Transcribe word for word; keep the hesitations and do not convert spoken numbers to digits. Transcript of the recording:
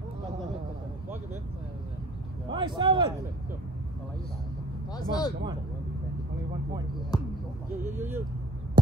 Block it, man. Five seven. Go. Come on, come on. Only one point. You, you, you, you.